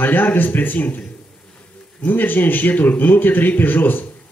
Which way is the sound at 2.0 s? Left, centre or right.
Left.